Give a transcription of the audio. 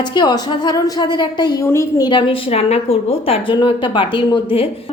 আজকে অসাধারণ স্বাদের একটা ইউনিক নিরামিষ রান্না করব। তার জন্য একটা বাটির মধ্যে।